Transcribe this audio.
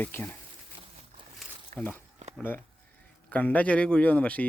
വെക്കാണ്. കണ്ടോ, ഇവിടെ കണ്ട ചെറിയ കുഴിയാണ്, പക്ഷേ.